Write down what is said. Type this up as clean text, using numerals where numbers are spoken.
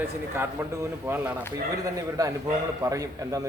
ഇനി കാഠ്മണ്ഡുവിന് പോകാനുള്ളതാണ്. അപ്പോൾ ഇവർ തന്നെ ഇവരുടെ അനുഭവങ്ങൾ പറയും എന്താണെന്ന്.